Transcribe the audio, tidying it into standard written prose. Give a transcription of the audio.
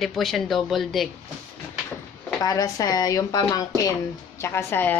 Po siyang double deck. Para sa yung pamangkin, tsaka sa